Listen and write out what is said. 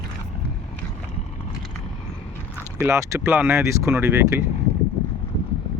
ఈ లాస్ట్ ట్రిప్లో అన్నయ్య తీసుకున్నాడు ఈ వెహికల్.